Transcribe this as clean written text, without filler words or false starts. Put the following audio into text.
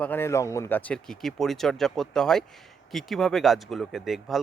বাগানে লঙ্ঘন গাছের কী কী পরিচর্যা করতে হয়, কী কীভাবে গাছগুলোকে দেখভাল।